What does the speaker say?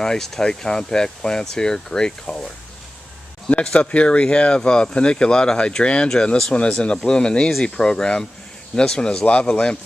Nice, tight, compact plants here. Great color. Next up here we have Paniculata hydrangea, and this one is in the Bloom and Easy program. And this one is Lava Lamp